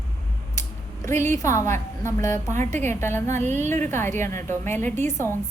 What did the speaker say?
Relief ആവാൻ നമ്മൾ പാട്ട് കേട്ടാൽ അത് നല്ലൊരു കാര്യമാണ് കേട്ടോ. Melody songs.